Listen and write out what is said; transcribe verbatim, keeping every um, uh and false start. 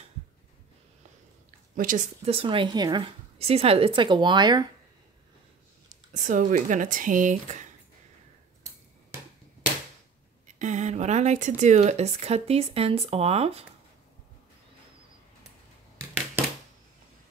which is this one right here. You see how it's like a wire? So we're gonna take, and what I like to do is cut these ends off.